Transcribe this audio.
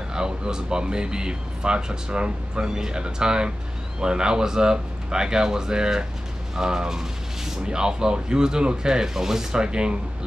It was about maybe 5 trucks in front of me at the time. When I was up, that guy was there. When he offloaded, he was doing okay, but once he started getting